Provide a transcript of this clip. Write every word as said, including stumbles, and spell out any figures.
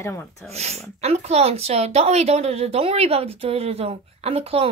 I don't want to tell anyone. I'm a clone, so don't worry, don't, don't, don't worry about it. Don't, don't, don't. I'm a clone.